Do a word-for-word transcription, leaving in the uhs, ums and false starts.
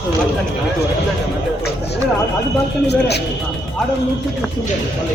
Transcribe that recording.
ಅದು ಬಾಲ್ಕನಿ ಬೇರೆ, ಆರ್ಡರ್ ನೂರು.